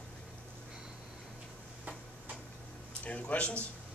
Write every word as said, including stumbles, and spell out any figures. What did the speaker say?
Any other questions?